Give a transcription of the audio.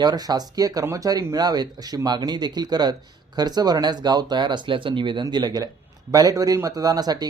यावर शासकीय कर्मचारी मिळावेत अशी मागणी देखील करत खर्च भरण्यास गाव तयार असल्याचं निवेदन दिलं गेलं. बॅलेटवरील मतदानासाठी.